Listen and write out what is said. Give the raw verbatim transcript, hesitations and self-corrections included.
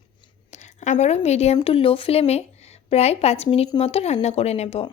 আবারও medium to low ফ্লেমে প্রায় পাঁচ মিনিট মতো রান্না করে নেব।